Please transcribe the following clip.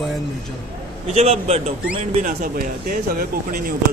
गोंयांत मेळचें ना. विजय बाब, डॉक्युमेंट बीन आसा पळय, ते सगळे कोंकणीन येवपाक.